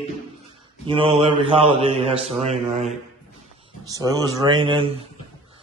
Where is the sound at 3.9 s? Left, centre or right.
Centre.